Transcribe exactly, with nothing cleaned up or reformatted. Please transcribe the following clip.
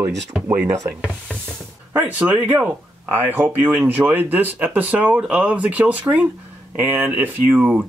Just weigh nothing. All right, so there you go. I hope you enjoyed this episode of The Killscreen, and if you